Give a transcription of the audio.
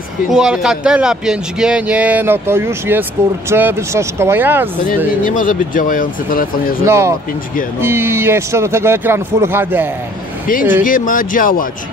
U Alcatela 5G, nie, no to już jest, kurczę, wyższa szkoła jazdy. To nie może być działający telefon, jeżeli ma 5G. No. I jeszcze do tego ekran Full HD. 5G ma działać.